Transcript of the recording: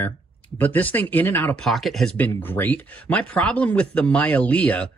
But this thing in and out of pocket has been great. My problem with the Maileah